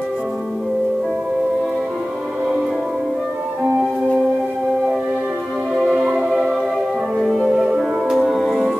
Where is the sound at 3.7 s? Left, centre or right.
Centre.